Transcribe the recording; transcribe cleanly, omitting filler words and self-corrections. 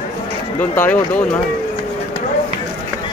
Doon tayo, doon, man.